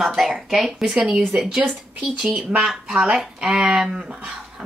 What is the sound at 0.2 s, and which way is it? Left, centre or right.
Speech, centre.